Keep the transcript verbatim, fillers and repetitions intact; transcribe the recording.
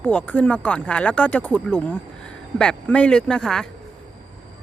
ปลวกขึ้นมาก่อนค่ะ แล้วก็จะขุดหลุม แบบไม่ลึกนะคะ